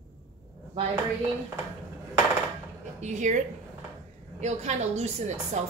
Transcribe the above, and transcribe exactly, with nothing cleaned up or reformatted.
Vibrating. You hear it? It'll kind of loosen itself.